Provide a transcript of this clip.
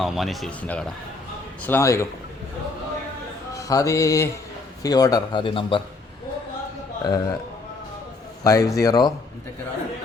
Omani സ്വീറ്റ്സിന്റെ കട. അസ്സലാമു അലൈക്കും. هذه في order، هذه number 50.